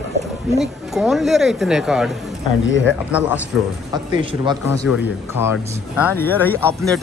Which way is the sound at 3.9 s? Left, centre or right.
Centre.